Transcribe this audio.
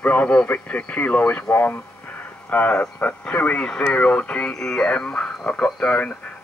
Bravo Victor Kilo is 1, 2E0 GEM I've got down.